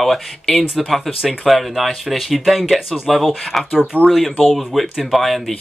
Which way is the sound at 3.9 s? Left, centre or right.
Right.